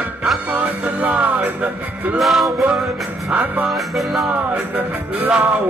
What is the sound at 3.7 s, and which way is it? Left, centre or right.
Music, centre.